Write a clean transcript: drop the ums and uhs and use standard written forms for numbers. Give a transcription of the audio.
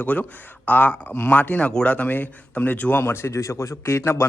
શકો છો, આ માટીના ગોળા તમને જોવા મળશે. જોઈ શકો છો કે રીતના.